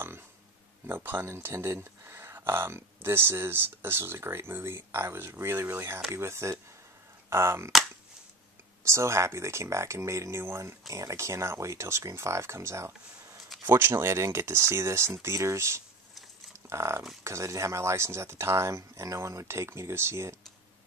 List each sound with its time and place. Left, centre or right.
0.8 s speech: right
8.8 s speech: right
13.7 s speech: right